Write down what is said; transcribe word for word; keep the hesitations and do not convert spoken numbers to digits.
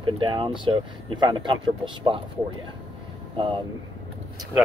And down, so you find a comfortable spot for you. Um,